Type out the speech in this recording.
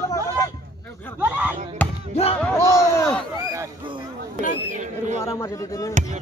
এরকম আরাম আছে দিতে।